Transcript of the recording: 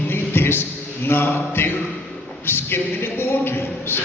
Тиск на тих, з ким ми не погоджуємося.